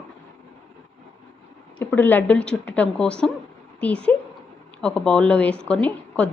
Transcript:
ఇప్పుడు లడ్డూలు చుట్టడం కోసం తీసి ఒక బౌల్లో వేసుకొని.